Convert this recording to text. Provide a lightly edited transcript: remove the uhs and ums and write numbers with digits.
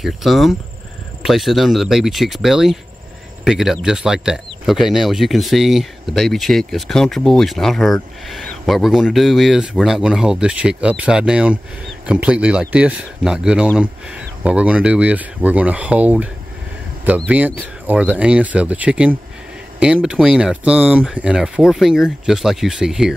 Your thumb, place it under the baby chick's belly, pick it up just like that. Okay, now as you can see, the baby chick is comfortable, he's not hurt. What we're going to do is we're not going to hold this chick upside down completely like this, not good on them. What we're going to do is we're going to hold the vent or the anus of the chicken in between our thumb and our forefinger, just like you see here.